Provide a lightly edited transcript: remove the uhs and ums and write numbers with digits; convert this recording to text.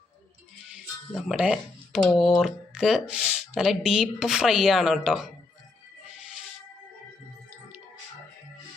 നമ്മുടെ പോർക്ക് നല്ല deep fry ആണ് കേട്ടോ.